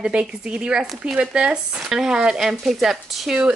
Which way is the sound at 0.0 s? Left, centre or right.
Right.